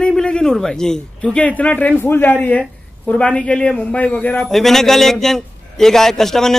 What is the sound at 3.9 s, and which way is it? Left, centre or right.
Speech, left.